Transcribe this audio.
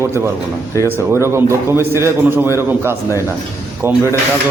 করতে পারবো না, ঠিক আছে? ওই রকম দক্ষ মিস্ত্রিরা কোনো সময় এরকম কাজ নেয় না, কম রেটের কাজ।